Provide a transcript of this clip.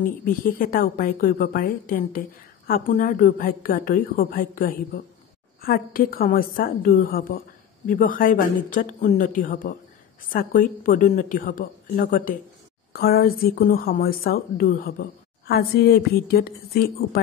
বিশেষ এটা উপায় কৰিব পাৰে, তেন্তে আপোনাৰ দুৰ্ভাগ্য আঁতৰি সৌভাগ্য আহিব, আৰ্থিক সমস্যা দূৰ হ'ব, ব্যৱসায় বাণিজ্যত উন্নতি হ'ব, চাকৰিত পদোন্নতি হ'ব, লগতে ঘৰৰ যিকোনো সমস্যাও দূৰ হ'ব। আজিৰ এই ভিডিঅ'ত যি উপায়।